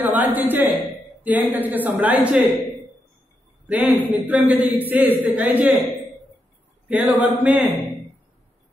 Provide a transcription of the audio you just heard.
અવાજ જે છે તે એમ કહે છે કે સંભળાય છે. ફ્રેન્ડ્સ, મિત્રો એમ કહે છે, it says, તે કહે છે, ફેલો વર્કમેન.